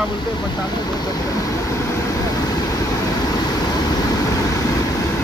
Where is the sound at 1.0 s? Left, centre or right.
Left.